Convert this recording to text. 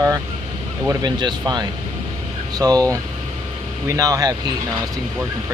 It would have been just fine. So we now have heat now. This thing's working pretty.